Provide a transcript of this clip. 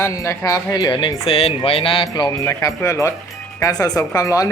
นะครับให้เหลือ 1 เซนไว้หน้ากลมนะครับ เพื่อลดการสะสมความร้อน